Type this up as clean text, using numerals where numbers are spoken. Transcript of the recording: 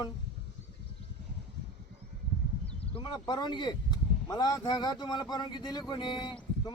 तुम्हाला परवानगी, मला सांगा, तुम्हाला परवानगी दिली कोणी?